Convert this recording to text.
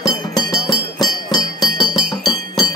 (no speech)